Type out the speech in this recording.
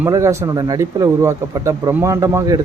கமலஹாசனோட நடிப்பில் உருவாக்கப்பட்ட பிரம்மாண்டமாக.